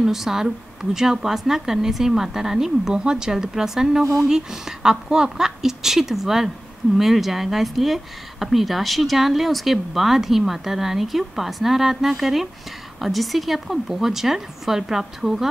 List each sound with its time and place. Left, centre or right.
0.0 s a woman's voice: centre
4.0 s speech: right
4.3 s a woman's voice: centre